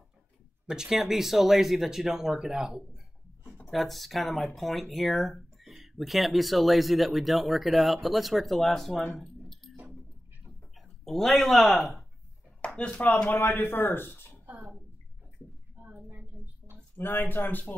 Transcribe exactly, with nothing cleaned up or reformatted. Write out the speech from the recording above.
But you can't be so lazy that you don't work it out. That's kind of my point here. We can't be so lazy that we don't work it out. But let's work the last one. Layla, this problem, what do I do first? Um, uh, nine times four. nine times four.